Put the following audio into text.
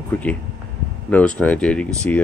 Quickie nose kind of did. You can see